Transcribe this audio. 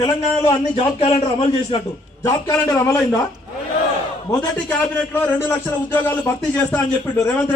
తెలంగాణలో అన్ని job calendar అమలు చేసినట్టు. Job calendar అమలైందా? మొదటి క్యాబినెట్ లో 2 లక్షల ఉద్యోగాలు భర్తీ చేస్తా అని చెప్పిండు రేవంత్.